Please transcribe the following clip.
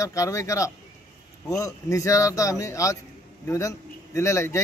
कारवाई करा व निषेधार्थ आम्ही आज निवेदन दिलेलं आहे. जय.